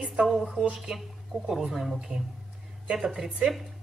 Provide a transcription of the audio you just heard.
Столовых ложки кукурузной муки. Этот рецепт